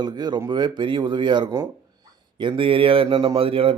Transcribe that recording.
ரொம்பவே பெரிய உதவியாக இருக்கும். எந்த ஏரியாவில் என்னென்ன மாதிரியான.